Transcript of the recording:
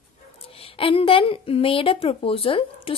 and then made a proposal to